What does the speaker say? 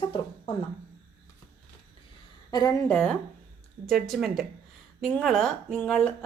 ശത്രു ഒന്ന്. രണ്ട്, ജഡ്ജ്മെൻറ്റ്. നിങ്ങൾ